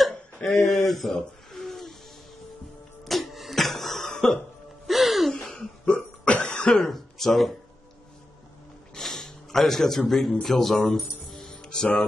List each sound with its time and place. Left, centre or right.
0.5 s speech: centre
3.1 s cough: centre
4.8 s music: centre
5.3 s laughter: centre
5.9 s hiccup: left
6.4 s cough: centre
8.9 s a sound: centre
10.4 s speech: centre